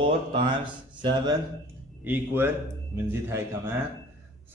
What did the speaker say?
4 times 7 equal، بنزيد هاي كمان.